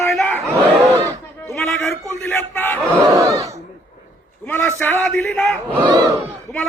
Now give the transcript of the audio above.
आहे ना? तुम्हाला घरकुल दिलेत ना? तुम्हाला शाळा दिली ना? तुम्हाला?